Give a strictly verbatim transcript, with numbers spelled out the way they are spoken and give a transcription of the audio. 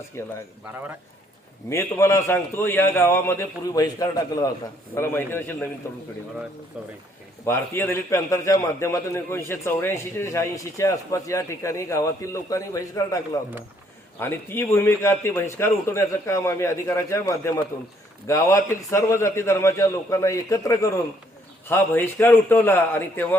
केला. मी तुम्हाला सांगतो, या गावामध्ये पूर्वी बहिष्कार टाकला होता. मला माहिती नसेल नवीन तरुण पिढी. भारतीय दलित पॅन्थरच्या माध्यमातून एकोणीसशे चौऱ्याऐंशीच्या शहाऐंशीच्या आसपास या ठिकाणी गावातील लोकांनी बहिष्कार टाकला होता आणि ती भूमिका, ती बहिष्कार उठवण्याचं काम आम्ही अधिकाराच्या माध्यमातून गावातील सर्व जाती धर्माच्या लोकांना एकत्र करून हा बहिष्कार उठवला आणि तेव्हा.